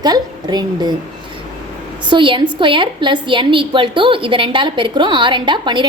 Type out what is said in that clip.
2. So n square plus n equal to இதை ரெண்டால் பெருக்கிறோம். ஆறு ரெண்டா 12.